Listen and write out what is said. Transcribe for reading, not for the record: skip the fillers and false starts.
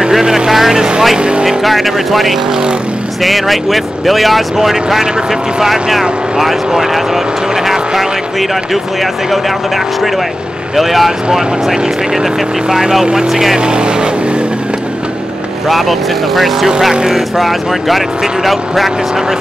Driven a car in his life in car number 20. Staying right with Billy Osborne in car number 55 now. Osborne has about 2.5 car length lead on Duphily as they go down the back straightaway. Billy Osborne looks like he's figured the 55 out once again. Problems in the first two practices for Osborne. Got it figured out in practice number